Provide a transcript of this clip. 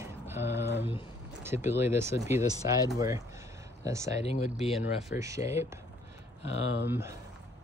Typically this would be the side where the siding would be in rougher shape.